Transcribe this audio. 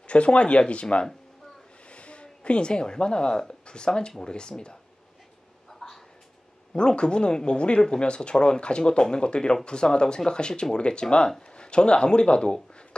죄송한 이야기지만 그 인생이 얼마나 불쌍한지 모르겠습니다. 물론 그분은 뭐 우리를 보면서 저런 가진 것도 없는 것들이라고 불쌍하다고 생각하실지 모르겠지만 저는 아무리 봐도.